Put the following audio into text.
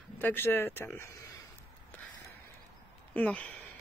Także ten. No.